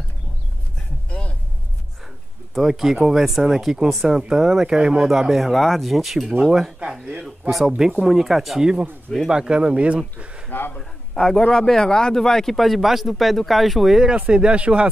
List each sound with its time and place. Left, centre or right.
2.5 s a man's voice: centre
9.3 s speech: centre
10.5 s a sound: left
10.8 s a man's voice: centre
14.1 s speech: right